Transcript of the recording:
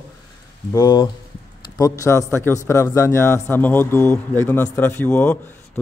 Bo podczas takiego sprawdzania samochodu, jak do nas trafiło, to